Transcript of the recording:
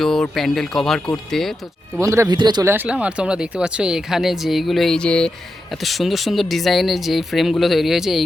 Pandal cover করতে। তো বন্ধুরা ভিতরে চলে আসলাম, আর তোমরা দেখতে পাচ্ছ এখানে যেইগুলো এই যে এত সুন্দর সুন্দর ডিজাইনের যেই ফ্রেমগুলো তৈরি হয়েছে, এই।